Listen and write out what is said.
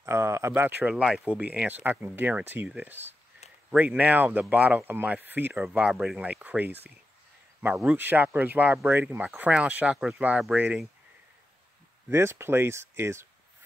About your life will be answered. I can guarantee you this. Right now, the bottom of my feet are vibrating like crazy. My root chakra is vibrating. My crown chakra is vibrating. This place is